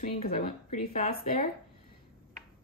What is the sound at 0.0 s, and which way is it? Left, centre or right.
Speech, left.